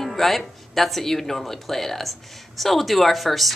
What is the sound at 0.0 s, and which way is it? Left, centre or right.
Speech, centre.